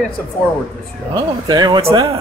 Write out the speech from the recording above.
Some forward this year. Oh, okay. What's that?